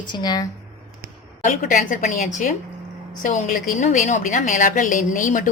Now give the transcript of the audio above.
பவுலுக்கு ட்ரான்ஸ்ஃபர் பண்ணியாச்சு. ஸோ உங்களுக்கு இன்னும் வேணும் அப்படின்னா மேலாப்பில் நெய் மட்டும்.